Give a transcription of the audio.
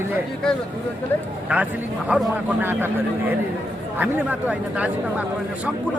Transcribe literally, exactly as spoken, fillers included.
दार्जिलिङमा हर उहाँको नाटकहरू हेरे हामीले मात्र होइन, दार्जिलिङमा मात्र होइन, सम्पूर्ण।